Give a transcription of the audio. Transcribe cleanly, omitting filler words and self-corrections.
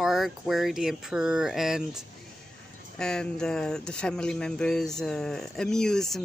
Park where the emperor and the family members amuse.